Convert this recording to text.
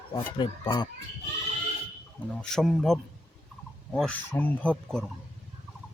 বাপরে বাপ, মানে অসম্ভব অসম্ভব গরম।